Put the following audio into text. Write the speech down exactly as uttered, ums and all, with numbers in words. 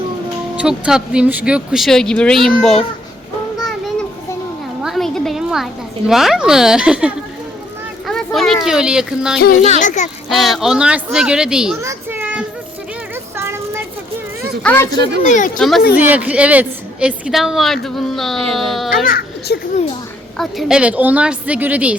Çok tatlıymış, gökkuşağı gibi, rainbow. Bunlar benim kuzenimle var mıydı? Benim vardı. Var mı? Ama O ne ki öyle yakından göreyim? Bakın. He, onlar size göre değil. Bunu tırnağımızı sürüyoruz. Sonra bunları takıyoruz. Ama çıkmıyor, çıkmıyor. Ama sizin yakış evet, eskiden vardı bunlar. Ama çıkmıyor. O tırnak. Evet, onlar size göre değil.